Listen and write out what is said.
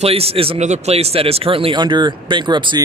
Place is another place that is currently under bankruptcy.